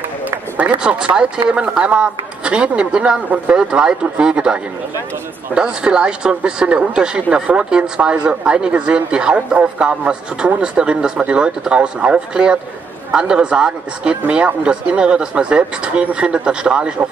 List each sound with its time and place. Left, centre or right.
0.6 s speech: centre